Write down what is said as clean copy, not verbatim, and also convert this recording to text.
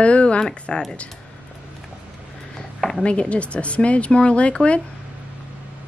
Oh, I'm excited. All right, let me get just a smidge more liquid.